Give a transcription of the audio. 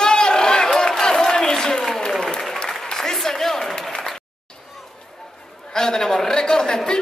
¡Recortazo de Misu! ¡Sí, señor! Ahí lo tenemos, recorte.